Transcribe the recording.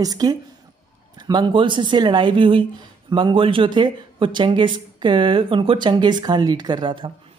इसकी मंगोल्स से लड़ाई भी हुई। मंगोल जो थे वो उनको Genghis Khan lead कर रहा था।